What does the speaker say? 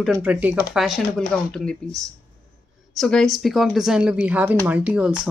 And ప్రెట్టీగా, ఫ్యాషనబుల్గా ఉంటుంది piece. So guys, peacock డిజైన్లో we have in multi also.